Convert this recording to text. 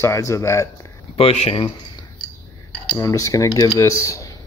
Sides of that bushing, and I'm just going to give this